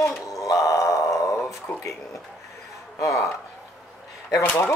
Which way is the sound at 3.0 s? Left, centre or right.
Left.